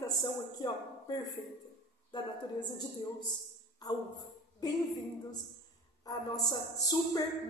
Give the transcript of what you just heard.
Aqui, ó, perfeita, da natureza de Deus, a uva. Bem-vindos à nossa super